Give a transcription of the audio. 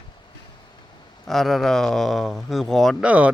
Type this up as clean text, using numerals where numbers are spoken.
หื้อผ่อเน่อ